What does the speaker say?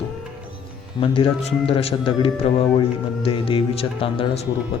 मंदिरात सुंदर अशा दगडी प्रवावळीमध्ये देवीच्या तांदळा स्वरूपात.